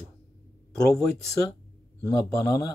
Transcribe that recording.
Пробвайте са на банана.